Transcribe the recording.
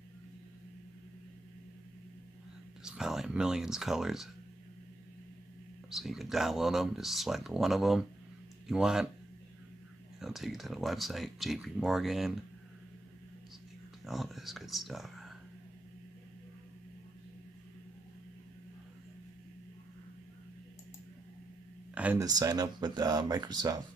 There's probably millions of colors. So you can download them. Just select one of them you want. It'll take you to the website, JP Morgan. So you can do all this good stuff. I had to sign up with Microsoft.